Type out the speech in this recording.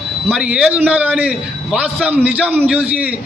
మరి ఏదున్నా కానీ వాస్తవం నిజం చూసి.